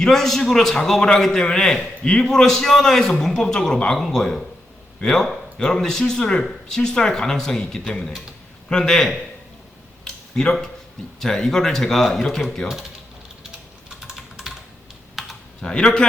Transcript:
이런 식으로 작업을 하기 때문에 일부러 C 언어에서 문법적으로 막은 거예요. 왜요? 여러분들 실수할 가능성이 있기 때문에. 그런데 이렇게, 자, 이거를 제가 이렇게 해볼게요. 자, 이렇게.